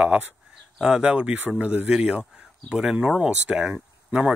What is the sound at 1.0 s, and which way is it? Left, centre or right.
Speech, centre.